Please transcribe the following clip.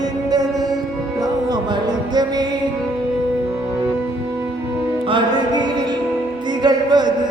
ராமலிங்கமே. அருகினில் திகழ்வது.